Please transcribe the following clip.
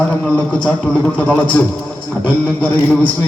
താരങ്ങളിലൊക്കെ ചാട്ടുള്ളി കൊണ്ട് തളച്ച് കടലിലും കരയിലും വിസ്മയ.